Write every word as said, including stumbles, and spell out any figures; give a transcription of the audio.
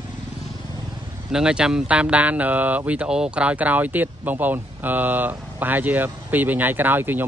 នឹងហើយចាំតាមដានវីដេអូក្រោយៗទៀតបងប្អូនអឺប្រហែលជាពីរថ្ងៃក្រោយគឺខ្ញុំ។